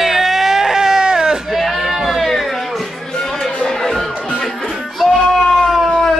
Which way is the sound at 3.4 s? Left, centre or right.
Centre.